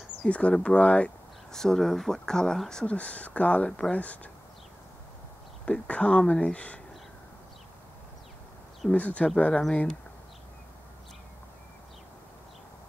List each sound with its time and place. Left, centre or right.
0.2 s speech: centre
5.7 s speech: centre
8.9 s speech: centre